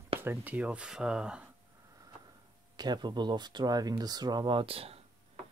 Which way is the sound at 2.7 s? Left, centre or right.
Right.